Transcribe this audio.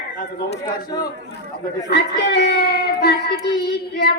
আচ্ছা, নমস্কার আপনাকে। আজকের বার্ষিকী ক্রীড়া।